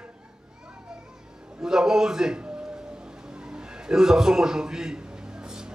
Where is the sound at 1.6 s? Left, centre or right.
Centre.